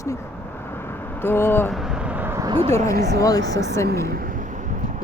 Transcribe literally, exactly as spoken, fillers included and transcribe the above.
То люди організувалися самі.